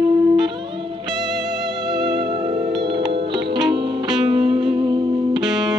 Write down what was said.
(no speech)